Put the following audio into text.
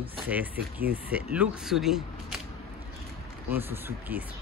CS15 Luxury, un Suzuki.